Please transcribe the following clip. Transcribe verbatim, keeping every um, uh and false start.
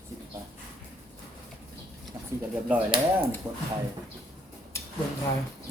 สิไป จังซี่ก็เรียบร้อยแล้วนี่คนไทย คนไทย.